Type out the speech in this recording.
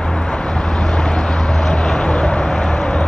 (no speech)